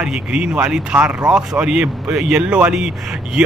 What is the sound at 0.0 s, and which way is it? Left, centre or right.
Speech, right.